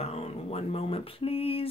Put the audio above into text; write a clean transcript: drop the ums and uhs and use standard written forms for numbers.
One moment, please.